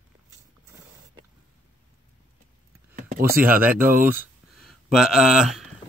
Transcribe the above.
We'll see how that goes. But